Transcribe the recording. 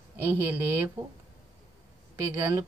em relevo, pegando